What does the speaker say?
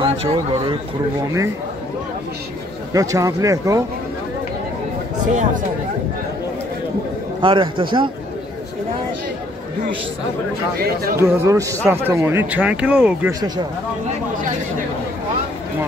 Анчо барои қурбонӣ. Ё чанд пул яко? 3700. Ҳар якташа? 2600 сомон. Ин чанд кило гӯшташа?